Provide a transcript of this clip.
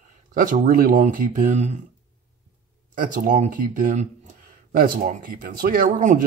That's a really long key pin. That's a long key pin. That's a long key pin. So yeah, we're going to